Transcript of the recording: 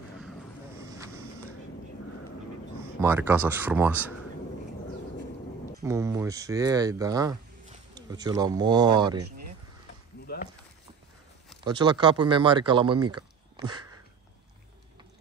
Mare casa și frumoasă. Mumușei, da? Acela mare. Acela capul e mai mare ca la mămica.